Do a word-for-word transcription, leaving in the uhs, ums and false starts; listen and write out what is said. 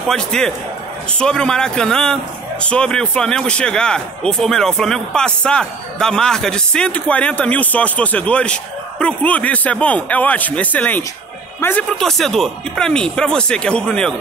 Pode ter sobre o Maracanã, sobre o Flamengo chegar, ou, ou melhor, o Flamengo passar da marca de cento e quarenta mil sócios torcedores. Pro clube isso é bom? É ótimo, excelente. Mas e pro torcedor? E pra mim, pra você que é rubro-negro?